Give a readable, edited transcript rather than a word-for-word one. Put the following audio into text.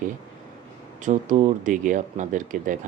চতুর্দিকে আপনাদেরকে দেখা।